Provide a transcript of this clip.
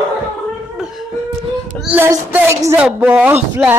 Let's take some more flag.